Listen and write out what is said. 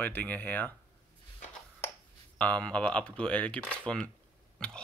Dinge her. Aber aktuell gibt es von.